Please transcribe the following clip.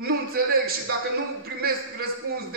Nu înțeleg și dacă nu primesc răspuns.